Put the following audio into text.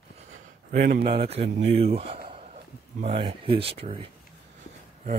Randonautica knew my history.